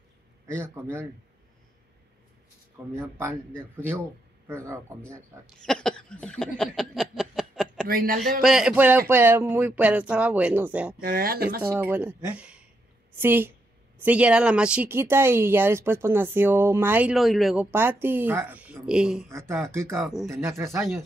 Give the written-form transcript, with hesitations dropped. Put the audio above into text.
Ellas comían pan de frío, pero se lo comían, ¿sabes? Reinaldo. Pero estaba bueno, o sea, Pero era la más chica. estaba buena. ¿Eh? Sí, ya era la más chiquita y ya después pues nació Milo y luego Patty. Hasta Kika tenía 3 años.